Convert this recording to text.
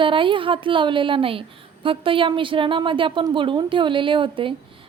जराही हात लावलेला नाही, फक्त या मिश्रणामध्ये आपण बुडवून ठेवलेले होते.